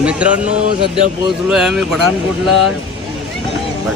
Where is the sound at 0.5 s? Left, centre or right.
Right.